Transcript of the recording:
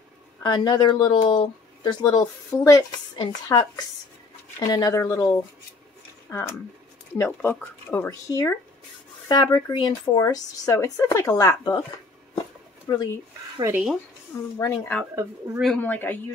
Another little, there's little flips and tucks and another little notebook over here. Fabric reinforced, so it's like a lapbook. Really pretty. I'm running out of room like I